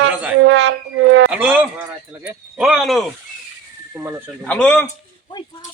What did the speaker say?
যায়। হ্যালো, ও hello, hello.